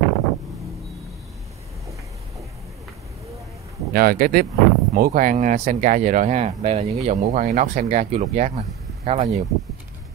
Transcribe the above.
Rồi kế tiếp mũi khoan Senka về rồi ha. Đây là những cái dòng mũi khoan inox Senka chui lục giác nè, khá là nhiều.